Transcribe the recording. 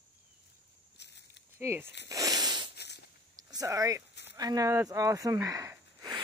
Jeez. Sorry. I know that's awesome.